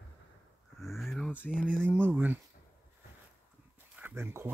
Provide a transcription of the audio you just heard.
I don't see anything moving. I've been quiet.